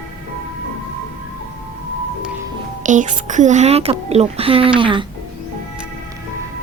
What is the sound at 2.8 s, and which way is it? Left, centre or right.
A woman's voice, right.